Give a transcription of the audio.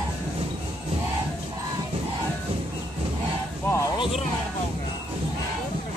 அவ்வளோ தூரம்.